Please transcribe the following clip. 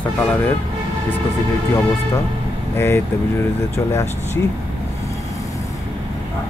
কালারের ভিসকোসিটির কি অবস্থা। এই তো ভিডিওতে চলে আসছি।